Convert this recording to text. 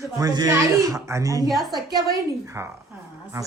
म्हणजे आई आणि ह्या सख्या बहिणी. हा. हा, असं.